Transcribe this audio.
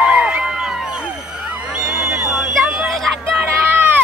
తమ్ముడు కట్టాడు.